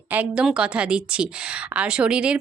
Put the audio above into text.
একদম কথা দিচ্ছি। আর শরীরের।